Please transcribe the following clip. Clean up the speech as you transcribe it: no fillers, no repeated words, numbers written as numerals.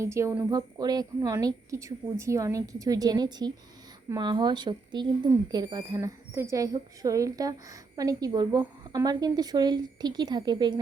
নিজে অনুভব করে এখন অনেক কিছু বুঝি, অনেক কিছু জেনেছি। মা হওয়া সত্যিই কিন্তু মুখের কথা না। তো যাই হোক, শরীরটা মানে কি বলবো, আমার কিন্তু শরীর ঠিকই থাকে।